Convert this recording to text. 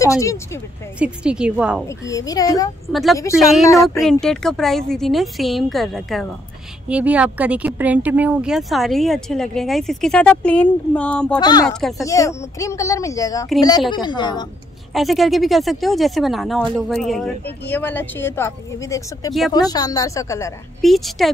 60 inch की width है। 60 की, वाओ। एक ये भी रहेगा, मतलब प्लेन और प्रिंटेड का प्राइस दीदी ने सेम कर रखा है। वाह, ये भी आपका देखिए प्रिंट में हो गया, सारे ही अच्छे लग रहे हैं गाइस। इसके साथ आप plane bottom match कर सकते हो, क्रीम कलर मिल जाएगा, क्रीम कलर का, हाँ, ऐसे करके भी कर सकते हो जैसे बनाना ऑल ओवर। ये एक ये वाला चाहिए तो आप ये भी देख सकते हैं, ये बहुत शानदार सा कलर है, पीच टाइप।